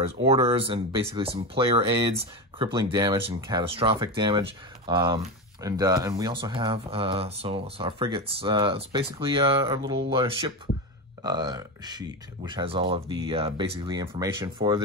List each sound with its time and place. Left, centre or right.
0.3 s speech: centre